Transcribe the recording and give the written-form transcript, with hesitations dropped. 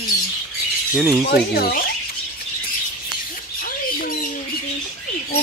얘는 잉꼬고.